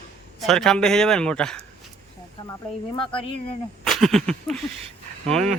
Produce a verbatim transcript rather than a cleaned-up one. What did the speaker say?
સરખામાં બેસી જવાય ને મોટા. સરખામાં આપણે એ વીમા કરીએ ને. હમ.